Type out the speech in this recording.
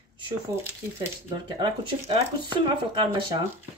شوفوا كيفاش درك راكم تسمعوا في القرمشه.